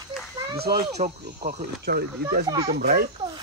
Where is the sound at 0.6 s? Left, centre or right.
Right.